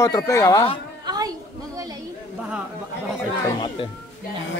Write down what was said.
Otro pega, va. Ay, me duele ahí. Baja, baja. Ahí está el mate.